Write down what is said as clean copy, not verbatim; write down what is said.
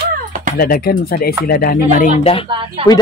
Hala, daghan sa ay sila dani Marinda. Uy,